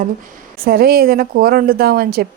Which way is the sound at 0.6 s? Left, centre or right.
Right.